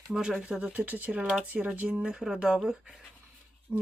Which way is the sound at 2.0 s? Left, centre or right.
Centre.